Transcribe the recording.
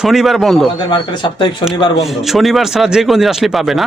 শনিবার বন্ধ। আমাদের মার্কেটে সাপ্তাহিক শনিবার বন্ধ। শনিবার ছাড়া যে কোনো দিন আসলে পাবে না।